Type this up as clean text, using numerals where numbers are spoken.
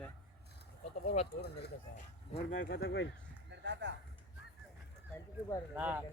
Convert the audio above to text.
কত বড় তোর নাকি? ভাই কত কই? না।